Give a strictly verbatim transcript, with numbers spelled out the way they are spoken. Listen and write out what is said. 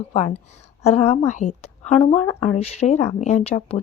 भगवान राम आहेत. हनुमान आणि श्रीराम यांच्या.